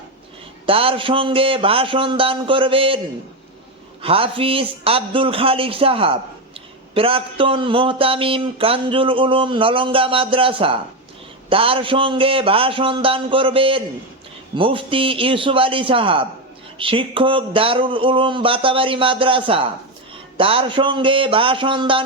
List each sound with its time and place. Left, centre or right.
0.6 s speech: right
4.0 s speech: right